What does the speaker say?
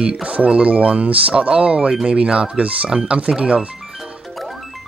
Four little ones. Oh, wait, maybe not, because I'm thinking of...